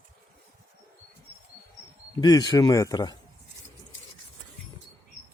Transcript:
Більше метра.